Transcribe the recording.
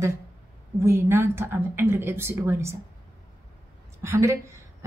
Weynaanta ama cimriga ayaad usii dhawaanaysaa. Waxaan niri.